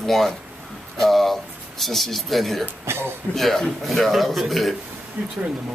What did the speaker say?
One since he's been here. Yeah, that was big. You turned them.